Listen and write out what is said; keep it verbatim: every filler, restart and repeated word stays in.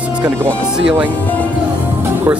It's gonna go on the ceiling. Of course,